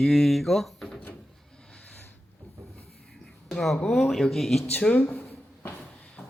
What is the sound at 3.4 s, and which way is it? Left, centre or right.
Speech, centre.